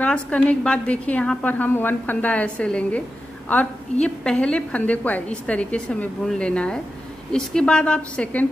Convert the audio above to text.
Cross करने के बाद देखिए यहाँ पर हम 1 फंदा ऐसे लेंगे और ये पहले फंदे को इस तरीके से हमें बुन लेना है। इसके बाद आप सेकंड